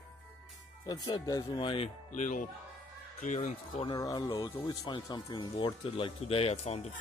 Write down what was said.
That's it. That's my little clearance corner at Lowe's. Always find something worth it. Like today I found the